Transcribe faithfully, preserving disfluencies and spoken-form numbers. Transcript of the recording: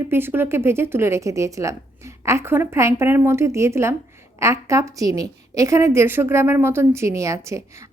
পিসগুলোকে ভেজে তুলে রেখে দিয়েছিলাম। এখন ফ্রাইং প্যানের মধ্যে দিয়ে দিলাম এক কাপ চিনি। এখানে দেড়শো গ্রামের মতন চিনি আছে।